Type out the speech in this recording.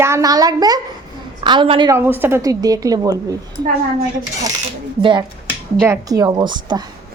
যা না লাগবে। আলমারির অবস্থাটা তুই দেখলে বলবি। দেখ দেখ কি অবস্থা।